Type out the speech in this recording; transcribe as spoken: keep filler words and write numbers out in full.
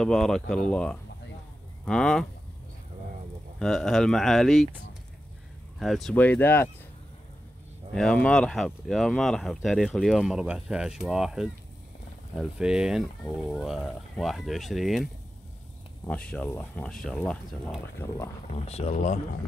تبارك الله. ها هالمعاليت هالسبيدات، يا مرحب يا مرحب. تاريخ اليوم أربعة عشر واحد ألفين وواحد وعشرين. ما شاء الله ما شاء الله تبارك الله ما شاء الله.